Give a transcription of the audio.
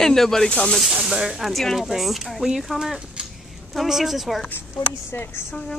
And nobody comments ever on anything. Will you comment? Let me see if this works. 46.